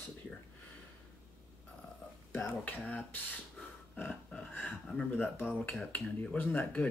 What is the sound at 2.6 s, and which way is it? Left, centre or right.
Speech, left.